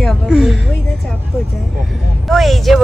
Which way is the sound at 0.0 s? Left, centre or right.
Centre.